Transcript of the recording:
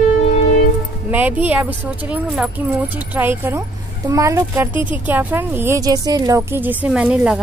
मैं भी अब सोच रही हूँ लौकी मोची ट्राई करूँ। तो मान लो करती थी क्या फ्रेंड, ये जैसे लौकी जिसे मैंने लगा।